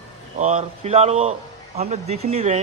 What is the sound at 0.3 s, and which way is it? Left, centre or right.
A man's voice, right.